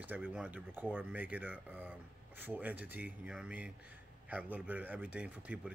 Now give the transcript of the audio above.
That we wanted to record, make it a full entity, you know what I mean? Have a little bit of everything for people to